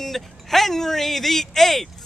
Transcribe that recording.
Henry VIII.